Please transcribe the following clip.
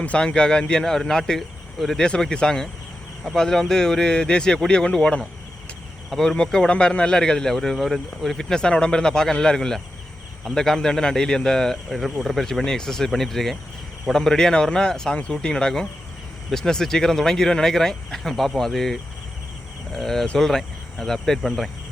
சாங்குக்காக Indian ஒரு நாட்டு ஒரு தேசபக்தி சாங்கு. அப்போ அதில் வந்து ஒரு தேசிய கொடியை கொண்டு ஓடணும். அப்போ ஒரு மொக்க உடம்பாக இருந்தால் நல்லா இருக்காது இல்லை, ஒரு ஒரு ஒரு ஃபிட்னஸான உடம்பு இருந்தால் பார்க்க நல்லா இருக்கும்ல. அந்த காரணத்தை வந்து நான் டெய்லி அந்த உடற்பயிற்சி பண்ணி எக்ஸசைஸ் பண்ணிகிட்டு இருக்கேன். உடம்பு ரெடியான வரனா சாங் ஷூட்டிங் நடக்கும். பிஸ்னஸ் சீக்கிரம் தொடங்கிடுவேன்னு நினைக்கிறேன். பார்ப்போம், அது சொல்கிறேன், அதை அப்டேட் பண்ணுறேன்.